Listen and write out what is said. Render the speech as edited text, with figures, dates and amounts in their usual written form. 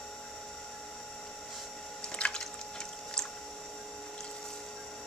(no speech)